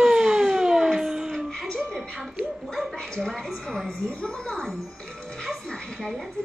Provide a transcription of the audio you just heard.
حجرب حظي وأربح جوائز فوازير رمضان. حسمع حكايات.